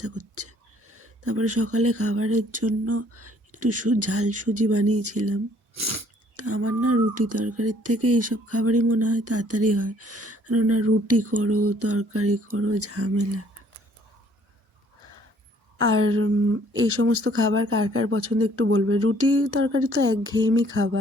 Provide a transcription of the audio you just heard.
করছে। তারপরে সকালে খাবারের জন্য একটু ঝাল সুজি বানিয়েছিলাম। তা আমার না রুটি তরকারির থেকে এইসব খাবারই মনে হয় তাড়াতাড়ি হয়, কেননা রুটি করো তরকারি করো ঝামেলা। আর এই সমস্ত খাবার কার কার পছন্দ একটু বলবে। রুটি তরকারি তো একঘেয়েমি খাবার।